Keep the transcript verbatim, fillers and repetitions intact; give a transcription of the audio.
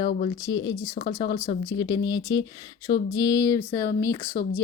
বলছি, এই যে সকাল সকাল সবজি কেটে নিয়েছি, সবজি মিক্স সবজি।